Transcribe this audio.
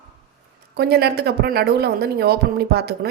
கொஞ்ச நேரத்துக்கு அப்புறம் நடுவில் வந்து நீங்கள் ஓப்பன் பண்ணி பார்த்துக்கணும்.